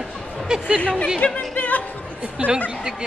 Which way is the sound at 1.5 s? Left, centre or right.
Left.